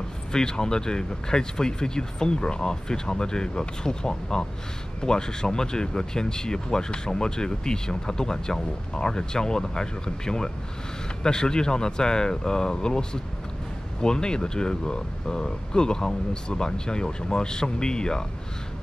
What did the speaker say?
非常的这个开飞机的风格啊，非常的这个粗犷啊，不管是什么这个天气，不管是什么这个地形，它都敢降落啊，而且降落呢还是很平稳。但实际上呢，在俄罗斯国内的这个各个航空公司吧，你像有什么胜利呀。